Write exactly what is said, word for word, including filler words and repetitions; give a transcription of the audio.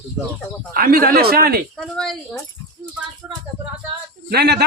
आम्ही झाले शहाणे. नाही ना.